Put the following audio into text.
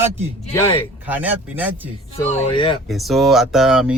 की जय. खाण्यापिण्याची. सो ये. सो आता आम्ही.